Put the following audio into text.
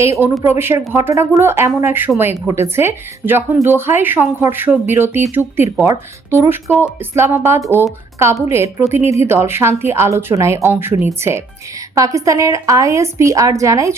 এই অনুপ্রবেশের ঘটনাগুলো এমন এক সময়ে ঘটেছে যখন দোহায় সংঘর্ষ বিরতি চুক্তির পর তুরস্ক, ইসলামাবাদ ও কাবুলের প্রতিনিধি দল শান্তি আলোচনায় অংশ নিচ্ছে। পাকিস্তানের আইএসপিআর জানায়,